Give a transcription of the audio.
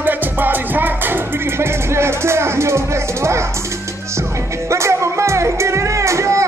That your body's hot. We can make some damn town, yo, that's a lot. Look at my man, get it in, y'all.